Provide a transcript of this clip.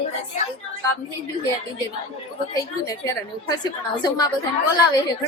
કામ થઈ ગયું છે, ડીજે પૂરું થઈ ગયું ને ફેરા ને એવું થશે, પણ હવે જમવા બધાને બોલાવે છે.